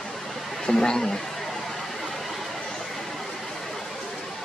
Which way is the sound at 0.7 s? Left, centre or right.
Centre.